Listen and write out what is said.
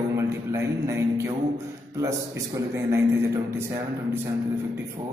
Multiply 9q plus इसको लेते हैं 9 3 27, 27 3 54।